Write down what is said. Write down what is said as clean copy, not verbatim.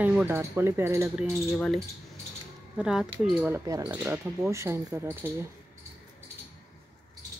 वो डार्क वाले प्यारे लग रहे हैं, ये वाले। रात को ये वाला प्यारा लग रहा था, बहुत शाइन कर रहा था ये।